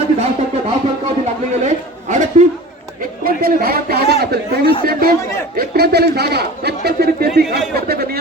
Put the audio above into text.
धावसंख्या धावफलकावरती लागली गेले 38, 39 धावांचे आव्हान असेल. 24 चेंडू, 39 धावा. कंपल्सरी चेसिंग हा स्पर्धेचा नियम.